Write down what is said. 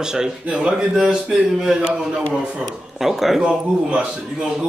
Yeah, when I get done spitting, man, y'all gonna know where I'm from. Okay. You gonna Google my shit. You gonna Google.